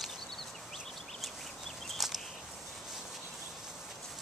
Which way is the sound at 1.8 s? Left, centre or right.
Centre.